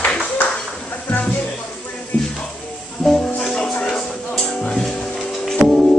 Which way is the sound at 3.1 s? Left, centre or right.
Centre.